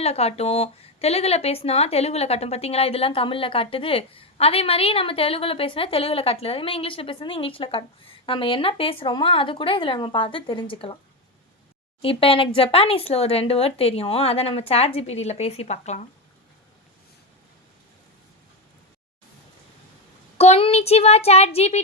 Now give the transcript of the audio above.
காட்டும், தெலுங்குல பேசினா தெலுங்குல காட்டும். பார்த்தீங்களா, இதெல்லாம் தமிழில் காட்டுது. அதே மாதிரி நம்ம தெலுங்குல பேசினா தெலுங்குல காட்டுது. அதே மாதிரி இங்கிலீஷில் பேசுனா இங்கிலீஷில் காட்டும். நம்ம என்ன பேசுகிறோமோ அது கூட இதில் நம்ம பார்த்து தெரிஞ்சுக்கலாம். இப்போ எனக்கு ஜப்பானீஸில் ஒரு 2 வேர்ட் தெரியும், அதை நம்ம சாட் ஜிபிடியில் பேசி பார்க்கலாம். கொன்னிச்சிவா சாட்.